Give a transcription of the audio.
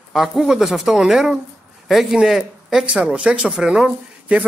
Ακούγοντας αυτό ο Νέρον έγινε έξαλλος, έξω φρενών και έφερε.